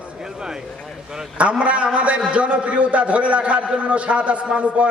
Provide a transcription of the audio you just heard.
আমরা আমাদের জনপ্রিয়তা ধরে রাখার জন্য সাত আসমান উপর।